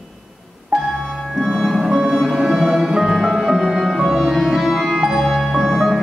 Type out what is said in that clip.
(no speech)